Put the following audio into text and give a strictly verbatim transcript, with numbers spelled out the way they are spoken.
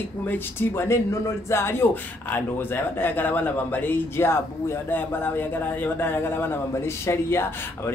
Kuma ekitiibwa n'ennono zaalyo. Ndowooza yabadde ayagala abaana bambale hijaabu, yabadde ayagala abaana bambale shariya.